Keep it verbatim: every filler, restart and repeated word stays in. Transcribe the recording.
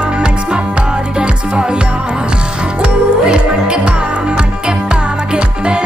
Makes my body dance for ya. Ooh, ma che va, ma che va, ma che.